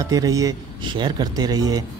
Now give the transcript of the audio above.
आते रहिए, शेयर करते रहिए।